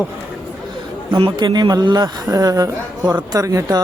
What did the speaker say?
നമുക്കിനി മെല്ലെ പുറത്തിറങ്ങിയിട്ട്.